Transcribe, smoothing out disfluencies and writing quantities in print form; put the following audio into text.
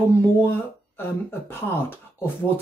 More a part of what